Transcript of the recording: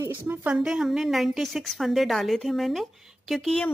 इसमें फंदे हमने 96 फंदे डाले थे मैंने, क्योंकि ये।